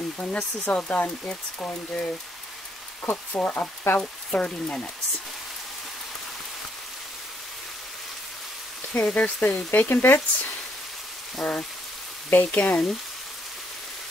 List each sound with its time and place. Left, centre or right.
0.2 s speech: left
0.8 s speech: left
3.1 s speech: left
3.5 s speech: left
4.0 s speech: centre
8.9 s speech: left
11.4 s speech: centre
12.3 s speech: left
12.5 s speech: centre